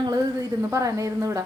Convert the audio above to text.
ഞങ്ങൾ ഇരുന്ന് പറയാനായിരുന്നു ഇവിടെ.